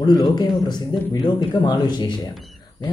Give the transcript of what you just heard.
මුළු ලෝකයේම ප්‍රසිද්ධ විලෝಪಿක මාළු විශේෂයක්.